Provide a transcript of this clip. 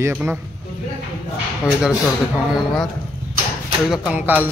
ये अपना और इधर से और दिखाऊंगा एक बार। अभी तो कंकाल।